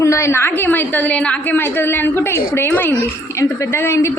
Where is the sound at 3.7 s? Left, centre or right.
Left.